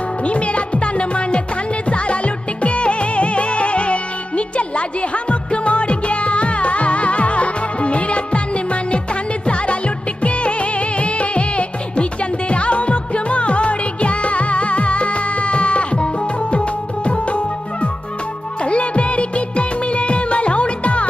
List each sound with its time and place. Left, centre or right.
0.3 s music: left
17.1 s music: left